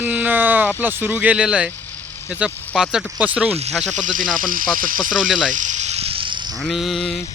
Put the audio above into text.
आपला सुरू गेलेला आहे. याचं पाचट पसरवून अशा पद्धतीनं आपण पाचट पसरवलेला आहे आणि.